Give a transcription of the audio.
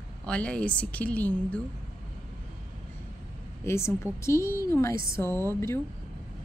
Olha esse que lindo. Esse um pouquinho mais sóbrio.